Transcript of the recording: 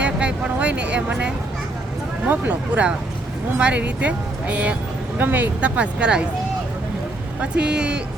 કંઈ પણ હોય ને એ મને મોકલો પુરાવા, હું મારી રીતે એ ગમે એ તપાસ કરાવીશ. પછી.